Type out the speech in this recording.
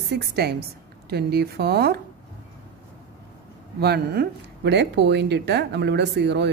6 times 24 1. ഇവിടെ point ഇട്ട് നമ്മളിവിടെ 0.